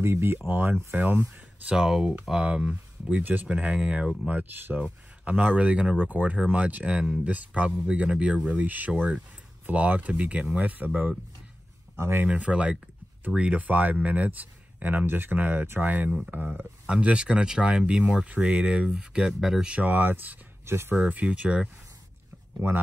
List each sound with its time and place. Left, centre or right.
0.0 s speech: right
0.5 s speech: right
1.8 s speech: centre
2.4 s speech: right
4.3 s speech: right
4.7 s speech: right
12.4 s speech: right
15.3 s speech: right
16.8 s speech: right
18.9 s speech: centre
19.8 s speech: right
20.6 s speech: right
21.1 s speech: right
22.6 s speech: right